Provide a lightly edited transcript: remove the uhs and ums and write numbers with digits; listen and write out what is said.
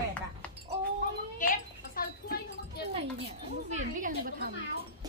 โอ้ย เก็บใส่ถ้วยมาเก็บ อะไรเนี่ยเวียนไม่กันมาทำ